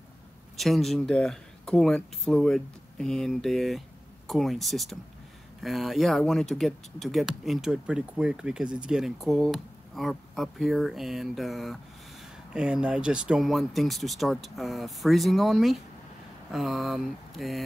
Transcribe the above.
Changing the coolant fluid in the cooling system. Yeah, I wanted to get into it pretty quick because it's getting cold up here, and I just don't want things to start freezing on me.